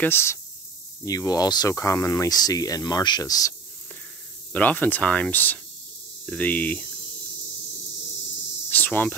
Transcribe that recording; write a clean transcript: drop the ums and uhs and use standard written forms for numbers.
You will also commonly see in marshes. But oftentimes, the swamp